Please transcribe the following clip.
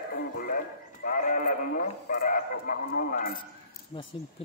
Atong bulan para lang mo para ato mahunungan. Mas.